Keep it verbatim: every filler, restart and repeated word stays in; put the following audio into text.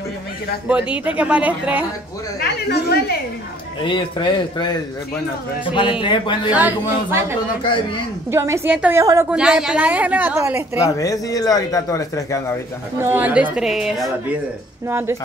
Vos dijiste que para el estrés. Dale, no duele. Sí, estrés, estrés, es bueno, estrés. Sí. Para el estrés, bueno, yo como nosotros no cae bien. Yo me siento viejo loco un día de playa, se me va todo el estrés. La vez sí le va a quitar todo el estrés que anda ahorita. No ando estrés. Ya la vida. No ando estrés.